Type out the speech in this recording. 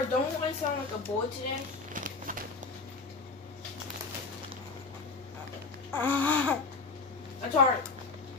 Don't I sound like a boy today? Atari.